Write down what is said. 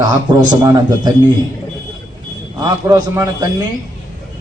ஆக்ரோஷமான அந்த தண்ணி, ஆக்ரோஷமான தண்ணி.